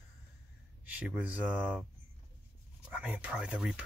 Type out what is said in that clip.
She was, I mean, probably the